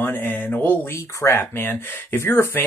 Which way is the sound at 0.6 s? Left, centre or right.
Left.